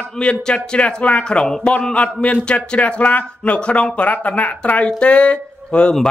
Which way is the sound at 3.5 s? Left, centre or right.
Left.